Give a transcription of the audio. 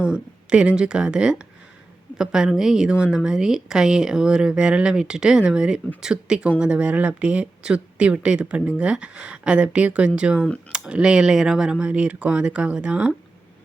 தெரிஞ்சுக்காது. இப்போ பாருங்கள், இதுவும் அந்த மாதிரி ஒரு விரலை விட்டுட்டு அந்த மாதிரி சுற்றிக்கோங்க. அந்த விரலை அப்படியே சுற்றி விட்டு இது பண்ணுங்கள். அது அப்படியே கொஞ்சம் லேயர் லேயராக வர மாதிரி இருக்கும், அதுக்காக தான்.